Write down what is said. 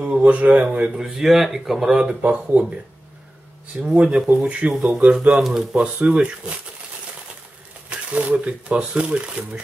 Уважаемые друзья и комрады по хобби. Сегодня получил долгожданную посылочку. Что в этой посылочке, мы